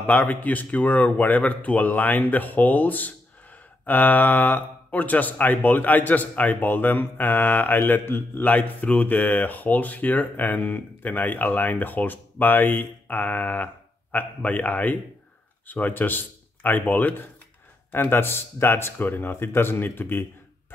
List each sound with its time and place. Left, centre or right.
0.0 s speech: left
8.5 s a man's voice: left
17.9 s speech: left